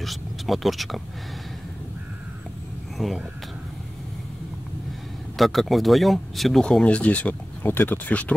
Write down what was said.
С моторчиком. Ну, вот. Так как мы вдвоем, сидуха у меня здесь вот этот фиш.